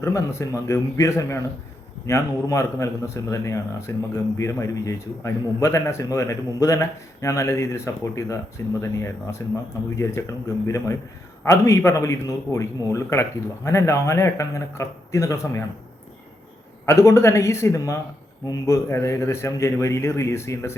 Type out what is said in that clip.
തുടരും എന്ന സിനിമ ഗംഭീര സിനിമയാണ്. ഞാൻ 100 മാർക്ക് നൽകുന്ന സിനിമ തന്നെയാണ്. ആ സിനിമ ഗംഭീരമായി വിജയിച്ചു. അതിന് മുമ്പ് തന്നെ, ആ സിനിമ വരുന്നതിന് മുമ്പ് തന്നെ ഞാൻ നല്ല രീതിയിൽ സപ്പോർട്ട് ചെയ്ത സിനിമ തന്നെയായിരുന്നു. ആ സിനിമ നമ്മൾ വിചാരിച്ചേക്കാളും ഗംഭീരമായി. അതും ഈ പറഞ്ഞ പോലെ 200 കോടിക്ക് മുകളിൽ കളക്ട് ചെയ്തു. അങ്ങനെ ലാലേട്ടൻ അങ്ങനെ കത്തി നിൽക്കുന്ന സമയമാണ്. അതുകൊണ്ട് തന്നെ ഈ സിനിമ മുമ്പ് ഏകദേശം ജനുവരിയിൽ റിലീസ് ചെയ്യേണ്ട.